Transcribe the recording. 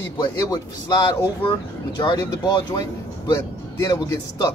But it would slide over majority of the ball joint, but then it would get stuck.